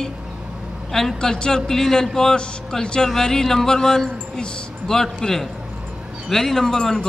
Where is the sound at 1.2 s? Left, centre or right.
Centre.